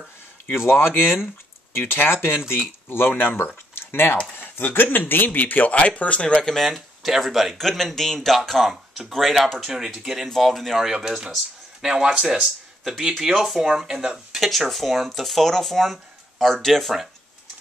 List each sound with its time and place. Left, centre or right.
0.7 s speech: left; by 6.6 s centre
6.6 s speech: centre
9.7 s speech: centre
10.9 s speech: centre
12.4 s speech: centre
14.3 s speech: centre